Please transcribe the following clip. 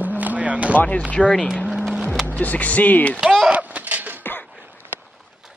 On his journey to succeed.